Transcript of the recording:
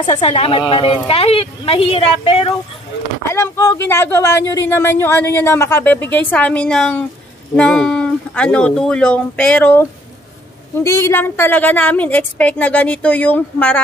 Pasasalamat pa rin. Kahit mahirap, pero alam ko ginagawa nyo rin naman yung ano nyo na makabibigay sa amin ng ano, tulong. Pero hindi lang talaga namin expect na ganito yung.